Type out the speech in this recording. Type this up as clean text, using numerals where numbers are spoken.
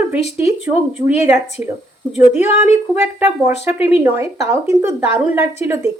বৃষ্টি চোখ জুড়িয়ে যাচ্ছিল। যদিও আমি খুব একটা বর্ষাপ্রেমী নয়, তাও কিন্তু দারুণ লাগছিল দেখতে।